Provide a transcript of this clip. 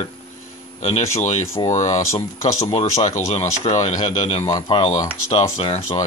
Initially for some custom motorcycles in Australia, and I had that in my pile of stuff there, so I